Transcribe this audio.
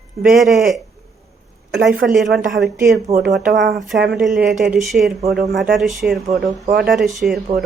ಬೇರೆ ಲೈಫಲ್ಲಿ ಇರುವಂತಹ ವ್ಯಕ್ತಿ ಇರ್ಬೋದು, ಅಥವಾ family related issue ಇರ್ಬೋದು, ಮದರ್ ಇಶ್ಯೂ ಇರ್ಬೋದು, ಫಾದರ್ ಇಶ್ಯೂ ಇರ್ಬೋದು.